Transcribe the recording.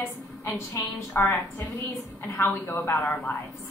And changed our activities and how we go about our lives.